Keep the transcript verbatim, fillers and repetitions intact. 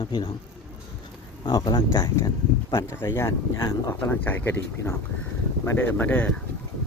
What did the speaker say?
พี่น้อง มาออกกำลังกายกัน ปั่นจักรยานย่างออกกำลังกายก็ดีพี่น้อง มาเด้อมาเด้อ